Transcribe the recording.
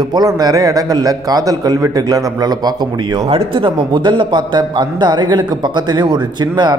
இது போல நிறைய இடங்கள்ல காதல் கல்வெட்டுகளை நம்மளால பார்க்க முடியும். அடுத்து நம்ம முதல்ல பார்த்த அந்த அறைகளுக்கு பக்கத்திலே ஒரு சின்ன